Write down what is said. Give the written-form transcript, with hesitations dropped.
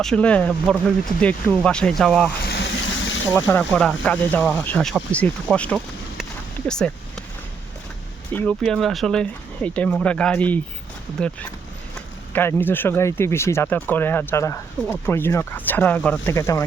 আসলে বরফের ভিতর দিয়ে একটু বাসায় যাওয়া, চলাফেরা করা, কাজে যাওয়া আসা সব কিছু একটু কষ্ট, ঠিক আছে। ইউরোপিয়ানরা আসলে এই টাইমে ওরা গাড়ি, ওদের নিজস্ব গাড়িতে বেশি যাতায়াত করে, আর যারা অপ্রয়োজনীয় কাজ ছাড়া ঘরের থেকে তেমন।